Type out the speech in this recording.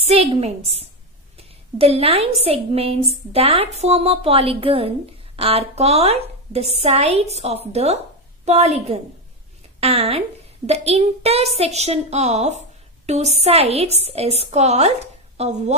Segments. The line segments that form a polygon are called the sides of the polygon, and the intersection of two sides is called a